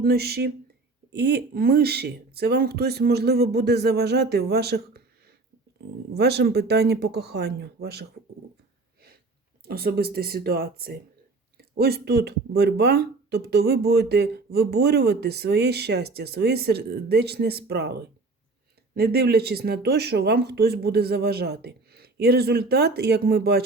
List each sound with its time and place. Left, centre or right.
0.0 s speech: right
6.1 s speech: right
9.6 s speech: right